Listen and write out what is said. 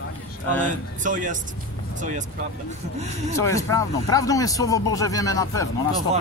Ale co jest prawda? Co jest prawdą? Prawdą jest Słowo Boże, wiemy na pewno, na 100%.